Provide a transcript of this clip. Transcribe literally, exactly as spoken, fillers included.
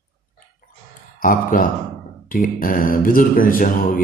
आपका, ठीक है, विदुर पेंशन हो गया।